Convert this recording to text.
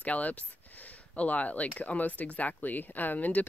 Scallops a lot, like almost exactly. And